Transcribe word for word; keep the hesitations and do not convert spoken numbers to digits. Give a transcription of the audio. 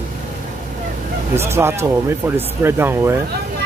The strato, make for the spread down well.